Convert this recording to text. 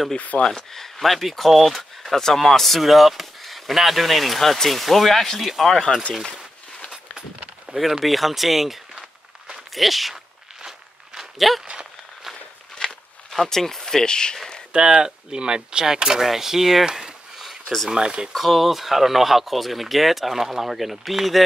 Gonna be fun. Might be cold. That's how I'm all suit up. We're not doing any hunting. Well, we actually are hunting. We're gonna be hunting fish. Yeah. Hunting fish. That, leave my jacket right here because it might get cold. I don't know how cold it's gonna get. I don't know how long we're gonna be there.